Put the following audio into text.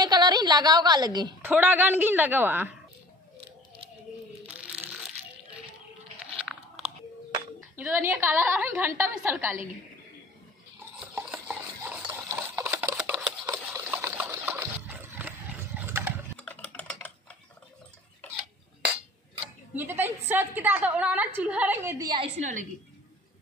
कलर लगाव का लगी थोड़ा गान गिन लगावा। नितो ᱫᱚ ᱱᱤᱭᱟᱹ ᱠᱟᱞᱟᱨ ᱟᱨᱦᱚᱸ ᱜᱷᱟᱱᱴᱟ ᱢᱮᱥᱟᱞ ᱠᱟᱜ ᱞᱮᱜᱮ᱾ ᱱᱤᱛᱚᱜ ᱫᱚᱧ ᱥᱟᱹᱛ ᱠᱮᱫᱟ, ᱟᱫᱚ ᱚᱱᱟ ᱪᱩᱞᱦᱟᱹ ᱨᱮᱧ ᱤᱫᱤᱭᱟ ᱤᱥᱤᱱᱚᱜ ᱞᱟᱹᱜᱤᱫ।